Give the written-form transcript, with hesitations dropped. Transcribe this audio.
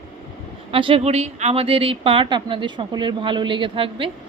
আশা করি আমাদের এই পাঠ আপনাদের সকলের ভালো লেগে থাকবে।